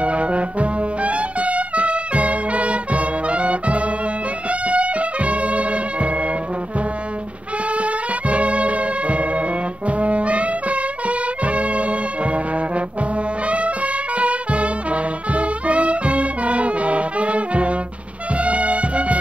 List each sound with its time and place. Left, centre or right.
0.0 s brass instrument: right
4.5 s music: right
7.7 s music: right
9.8 s brass instrument: right
13.5 s music: right